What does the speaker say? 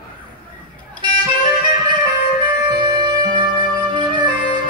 (no speech)